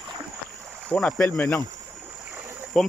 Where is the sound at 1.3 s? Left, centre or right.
Left.